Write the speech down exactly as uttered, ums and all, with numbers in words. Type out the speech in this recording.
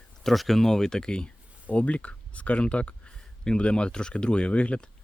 Трошки новий такий облік, скажімо так. Він буде мати трошки другий вигляд.